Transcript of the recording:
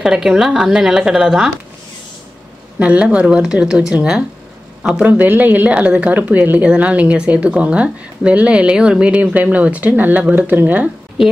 கிடைக்கும்ல, அந்த நிலக்கடலை தான். நல்லா வறுத்து எடுத்து வச்சுருங்க. அப்புறம் வெள்ளை எள்ளு அல்லது கருப்பு எள்ளு எதனால் நீங்கள் சேர்த்துக்கோங்க. வெள்ளை எள்ளையும் ஒரு மீடியம் ஃப்ளேமில் வச்சுட்டு நல்லா வறுத்துருங்க.